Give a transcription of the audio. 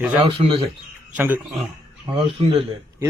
മഹാവിഷ്ണുവിന്റെ അല്ലേ? ശംഖ്. മഹാവിഷ്ണുവിന്റെ അല്ലേ?